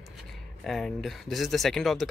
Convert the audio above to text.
And this is the second row of the